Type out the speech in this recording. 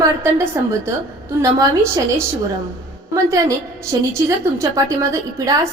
मार्तंड संभत तू नमामी शनेश्वरम. मंत्राने शनीची जर तुमच्या पाठीमागे पीडा.